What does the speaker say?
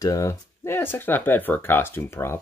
Yeah, it's actually not bad for a costume prop.